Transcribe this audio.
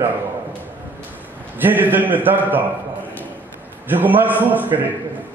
پيارو آ، جنهن جي دل ۾ درد آ، جيڪو محسوس ڪري.